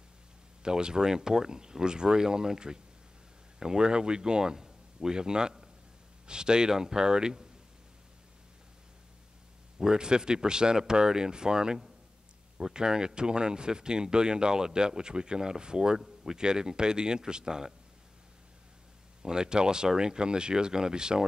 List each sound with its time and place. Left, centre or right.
0.6 s speech: centre
9.8 s speech: centre
19.2 s speech: centre